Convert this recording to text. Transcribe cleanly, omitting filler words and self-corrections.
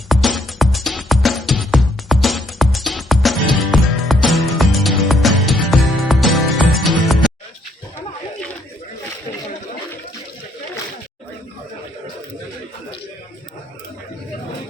(no speech)